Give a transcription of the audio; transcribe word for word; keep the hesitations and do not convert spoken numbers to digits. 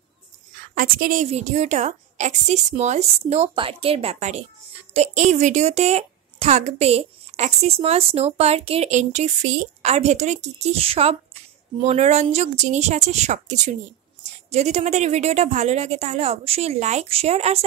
আজকের এই ভিডিওটা Axis mall snow পার্কের ব্যাপারে। তো এই ভিডিওতে থাকবে Axis মল স্নো পার্কের এন্ট্রি ফি আর ভেতরে কী কী সব মনোরঞ্জক জিনিস আছে সব কিছু নিয়ে। যদি তোমাদের এই ভিডিওটা ভালো লাগে তাহলে অবশ্যই লাইক, শেয়ার আর।